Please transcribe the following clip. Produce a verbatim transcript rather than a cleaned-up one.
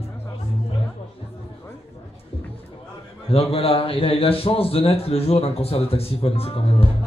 Et donc voilà, il a eu la chance de naître le jour d'un concert de Taxiphone, c'est quand même...